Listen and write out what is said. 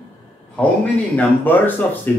How many numbers of